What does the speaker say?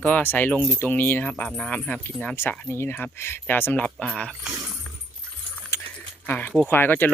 ก็อาศัยลงอยู่ตรงนี้นะครับ อาบน้ำนะครับกินน้ำสระนี้นะครับ แต่สำหรับ วัวควายก็จะ